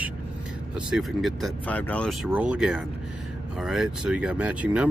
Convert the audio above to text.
Let's see if we can get that $5 to roll again. All right, so you got matching numbers.